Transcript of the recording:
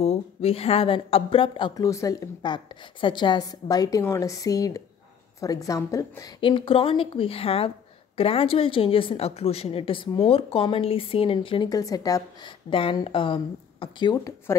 We have an abrupt occlusal impact, such as biting on a seed, for example. In chronic, we have gradual changes in occlusion. It is more commonly seen in clinical setup than acute. For